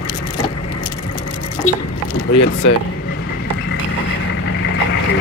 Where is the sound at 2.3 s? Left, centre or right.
Left.